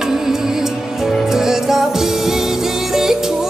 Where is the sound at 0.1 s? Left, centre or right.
Centre.